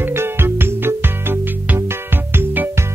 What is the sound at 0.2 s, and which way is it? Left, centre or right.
Music, right.